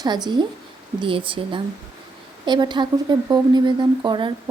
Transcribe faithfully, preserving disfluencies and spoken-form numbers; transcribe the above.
সাজিয়ে দিয়েছিলাম। এবার ঠাকুরকে ভোগ নিবেদন করার।